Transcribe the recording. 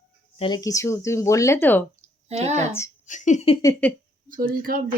তাহলে কিছু তুমি বললে তো? ঠিক আছে। শরীর খারাপ।